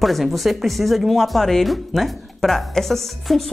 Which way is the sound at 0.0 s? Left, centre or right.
Centre.